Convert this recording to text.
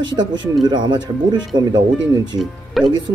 하시다 보신 분들은 아마 잘 모르실 겁니다. 어디 있는지. 여기.